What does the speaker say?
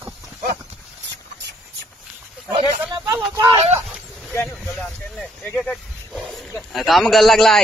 आता मग गल लागलाय.